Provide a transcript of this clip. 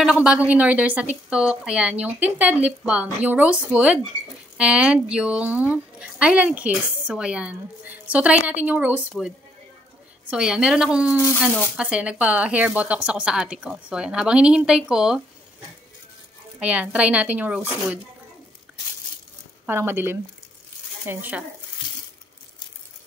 Meron akong bagong in-order sa TikTok. Ayan, yung tinted lip balm, yung Rosewood, and yung Island Kiss. So, ayan. So, try natin yung Rosewood. So, ayan. Meron akong, ano, kasi nagpa-hair botox ako sa ate ko. So, ayan. Habang hinihintay ko, ayan, try natin yung Rosewood. Parang madilim. Ayan siya.